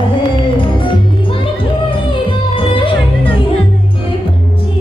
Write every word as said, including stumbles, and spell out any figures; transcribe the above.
है। दीवाने फिरने गा रहे हैं ये पंछी।